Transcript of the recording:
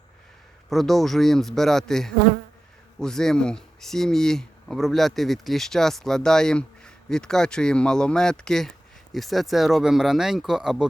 Продовжуємо збирати у зиму сім'ї, обробляти від кліща, складаємо, відкачуємо малометки. І все це робимо раненько або